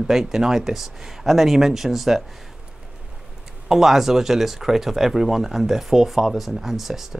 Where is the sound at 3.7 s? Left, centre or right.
Centre.